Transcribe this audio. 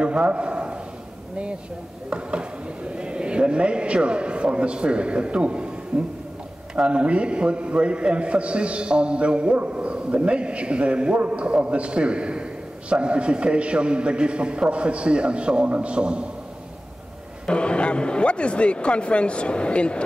You have? Nature. The nature of the Spirit, the two. And we put great emphasis on the work, the nature, the work of the Spirit, sanctification, the gift of prophecy, and so on and so on. What is the conference